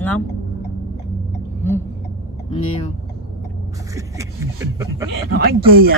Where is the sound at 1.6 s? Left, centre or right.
Centre.